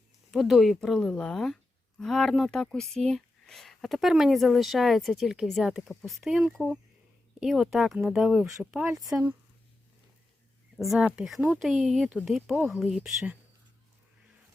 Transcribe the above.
Водою пролила гарно так усі. А тепер мені залишається тільки взяти капустинку і отак, надавивши пальцем, запіхнути її туди поглибше.